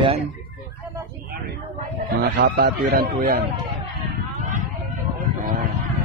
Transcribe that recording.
Yan. Mga kapatiran po yan. Yan.